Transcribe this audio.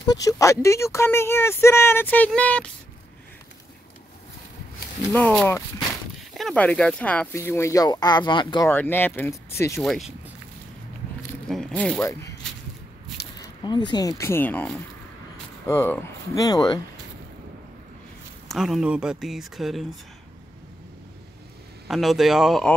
What you do you come in here and sit down and take naps? Lord, ain't nobody got time for you and your avant-garde napping situation. Anyway, as long as he ain't peeing on them. Anyway, I don't know about these cuttings. I know they all